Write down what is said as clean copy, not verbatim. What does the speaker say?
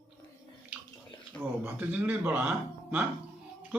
ও ভাতে চিংড়ির বড়া, হ্যাঁ মা?